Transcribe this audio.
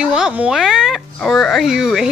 You want more? Or are you